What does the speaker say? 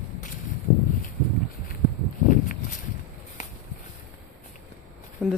And the